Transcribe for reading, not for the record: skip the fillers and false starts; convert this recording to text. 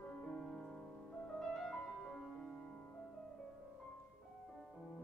(no speech)